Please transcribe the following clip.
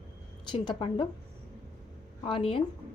చింతపండు, ఆనియన్.